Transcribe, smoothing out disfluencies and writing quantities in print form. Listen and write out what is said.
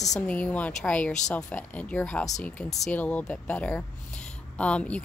Is something you want to try yourself at your house so you can see it a little bit better. You